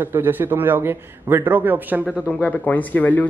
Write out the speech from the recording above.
सकते हो। जैसे तुम जाओगे विड्रॉ के ऑप्शन पे तो तुमको यहाँ पे कॉइन्स की वैल्यू।